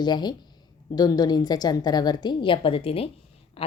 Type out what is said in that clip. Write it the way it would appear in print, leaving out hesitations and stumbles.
आहे 2-2 इंचाच्या अंतरावरती या पद्धतीने.